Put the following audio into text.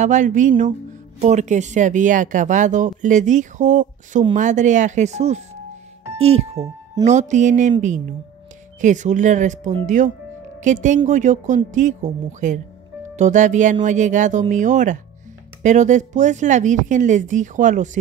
El vino, porque se había acabado, le dijo su madre a Jesús: Hijo, no tienen vino. Jesús le respondió: ¿Qué tengo yo contigo, mujer? Todavía no ha llegado mi hora. Pero después la Virgen les dijo a los